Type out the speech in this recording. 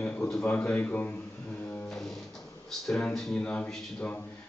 Odwaga, jego wstręt, nienawiść do